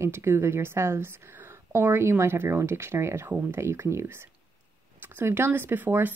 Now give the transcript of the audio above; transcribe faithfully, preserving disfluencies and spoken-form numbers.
Into Google yourselves, or you might have your own dictionary at home that you can use. So we've done this before.